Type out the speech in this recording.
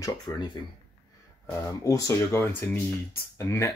Chop through anything. Also, you're going to need a net.